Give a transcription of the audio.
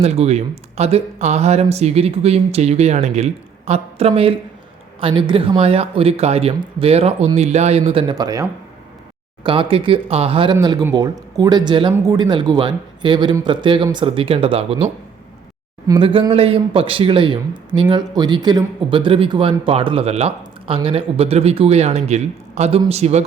നൽകുകയും അത് ആഹാരം സ്വീകരിക്കുകയും ചെയ്യുകയാണെങ്കിൽ അത്രമേൽ അനുഗ്രഹമായ ഒരു കാര്യം വേറെ ഒന്നില്ല എന്ന് തന്നെ പറയാം. കാക്കയ്ക്ക് ആഹാരം നൽകുമ്പോൾ കൂടെ ജലം കൂടി നൽകുവാൻ ഏവരും പ്രത്യേകം ശ്രദ്ധിക്കേണ്ടതാകുന്നു. മൃഗങ്ങളെയും പക്ഷികളെയും നിങ്ങൾ ഒരിക്കലും ഉപദ്രവിക്കുവാൻ പാടുള്ളതല്ല. അങ്ങനെ ഉപദ്രവിക്കുകയാണെങ്കിൽ അതും ശിവ.